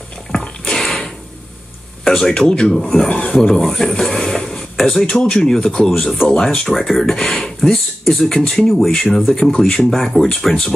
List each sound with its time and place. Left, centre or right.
0.7 s a sound: centre
2.0 s speech: centre
2.7 s speech: centre
3.1 s filing: left
3.3 s speech: centre
5.0 s speech: centre